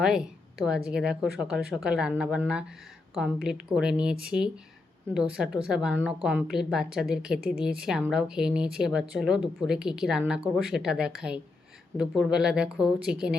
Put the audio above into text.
হয়। তো আজকে দেখো সকাল সকাল রান্নাবান্না কমপ্লিট করে নিয়েছি, দোসা টোসা বানানো কমপ্লিট, বাচ্চাদের খেতে দিয়েছি, আমরাও খেয়ে নিয়েছি। এবার চলো দুপুরে কী কী রান্না করব সেটা দেখাই। দুপুরবেলা দেখো চিকেনের।